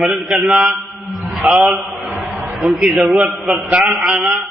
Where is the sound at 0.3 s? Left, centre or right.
Centre.